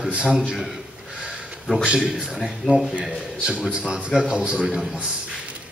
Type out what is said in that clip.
36種類ですかねの、植物パーツが顔を揃えております。